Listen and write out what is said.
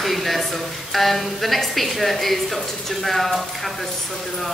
Thank you, Nursel. The next speaker is Dr. Jamal Kaveh.